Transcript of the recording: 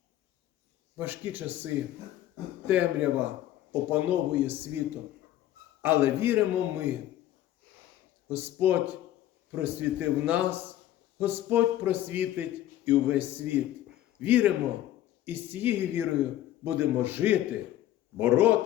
Важкі часи, темрява опановує світом. Але віримо ми, Господь просвітив нас, Господь просвітить і увесь світ. Віримо і з цією вірою будемо жити, боротися.